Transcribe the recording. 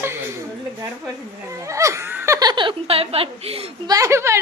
ఒళ్ళు గర్భ. భయపడి భయపడి.